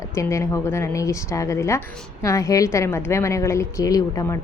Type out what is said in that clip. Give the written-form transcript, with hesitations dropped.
ತಿಂದೇನೆ ಹೋಗೋದು ನನಗೆ ಇಷ್ಟ ಆಗೋದಿಲ್ಲ. ಹೇಳ್ತಾರೆ ಮದುವೆ ಮನೆಗಳಲ್ಲಿ ಕೇಳಿ ಊಟ ಮಾಡಬೇಕು.